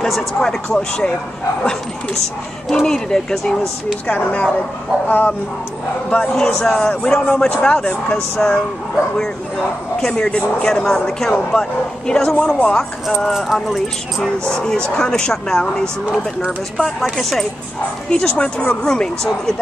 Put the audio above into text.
Because it's quite a close shave, but he needed it because he was kind of matted. But he's we don't know much about him because Kim here didn't get him out of the kennel. But he doesn't want to walk on the leash. He's kind of shut down. He's a little bit nervous. But like I say, he just went through a grooming, so.